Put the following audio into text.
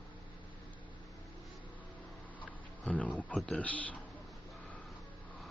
And then we'll put this.